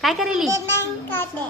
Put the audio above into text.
काय करेली?